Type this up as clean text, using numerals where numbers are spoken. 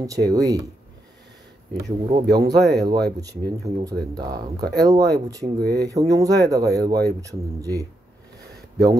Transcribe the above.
신체의 이런 식으로 명사에 ly 붙이면 형용사 된다. 그러니까 ly 붙인 거에 형용사에다가 ly 붙였는지.